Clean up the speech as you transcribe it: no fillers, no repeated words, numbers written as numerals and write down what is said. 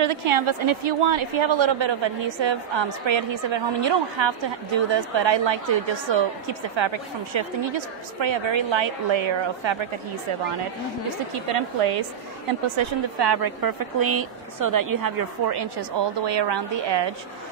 The canvas, and if you want, if you have a little bit of adhesive, spray adhesive at home, and you don't have to do this, but I like to just so it keeps the fabric from shifting, you just spray a very light layer of fabric adhesive on it, just to keep it in place, and position the fabric perfectly so that you have your 4 inches all the way around the edge.